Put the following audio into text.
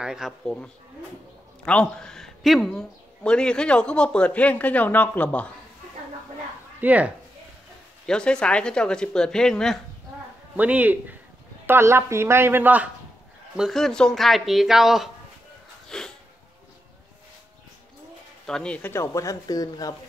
ายครับผม เอา พิมพ์ มื้อนี้เขาเจ้าคือบ่เปิดเพลง เขาเจ้าน็อกแล้วบ่ เขาเจ้าน็อกไปแล้ว เตี้ย เดี๋ยวสายๆ เขาเจ้าก็สิเปิดเพลงนะ มื้อนี้ต้อนรับปีใหม่แม่นบ่ มื้อคืนส่งท้ายปีเก่า ตอนนี้เขาเจ้าบ่ทันตื่นครับ